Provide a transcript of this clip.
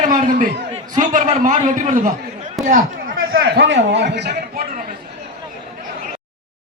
மாடு தம்பி, சூப்பர் மாடு, மாடு வெற்றி பெறுதுப்பா. போங்க. போட்டு.